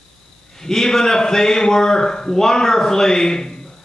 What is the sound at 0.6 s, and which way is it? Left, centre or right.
A man's voice, centre.